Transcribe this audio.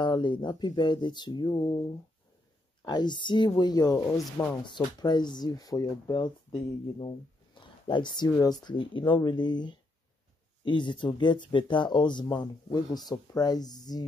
Darling, happy birthday to you. I see when your husband surprise you for your birthday, you know, like seriously, e no really easy to get better husband wey go surprise you.